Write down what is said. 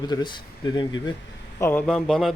Dediğim gibi. Ama bana.